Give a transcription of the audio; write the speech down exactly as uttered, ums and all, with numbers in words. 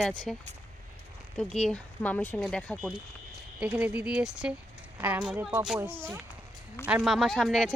আছে, তো গিয়ে মামের সঙ্গে দেখা করি। তো এখানে দিদি এসছে আর আমাদের পপো এসছে, আর মামা সামনে গেছে।